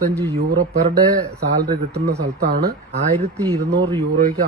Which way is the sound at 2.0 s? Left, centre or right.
Right.